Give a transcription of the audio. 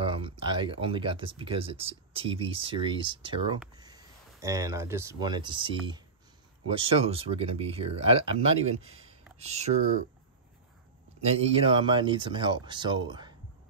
I only got this because it's TV series tarot, and I just wanted to see what shows were going to be here. I'm not even sure, and you know, I might need some help. So